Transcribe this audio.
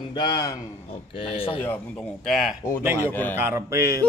Undang. Oke. Nek iso ya untung akeh. Oh, untung Ning ya gur akeh. karepe.